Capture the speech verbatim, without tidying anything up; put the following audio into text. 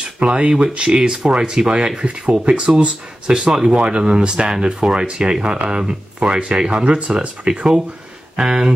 Display, which is four eighty by eight fifty-four pixels, so slightly wider than the standard four eighty-eight, um, four eighty eight hundred, so that's pretty cool. And